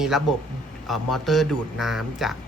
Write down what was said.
ระบบ มอเตอร์ดูดน้ำจาก